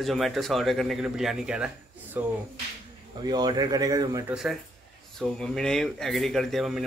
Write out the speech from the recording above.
जोमेटो से ऑर्डर करने के लिए बिरयानी कह रहा है। सो अभी ऑर्डर करेगा जोमेटो से। सो मम्मी ने एग्री कर दिया, मम्मी ने।